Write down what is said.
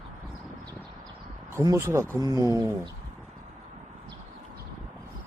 근무 서라, 근무.